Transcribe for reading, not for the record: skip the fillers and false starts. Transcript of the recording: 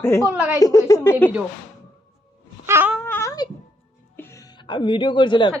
কোন লাগাই দিব এর সঙ্গে ভিডিও। আমি ভিডিও করছিলাম।